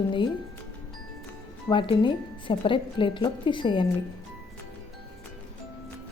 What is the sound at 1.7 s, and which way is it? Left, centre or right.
A woman's voice, centre.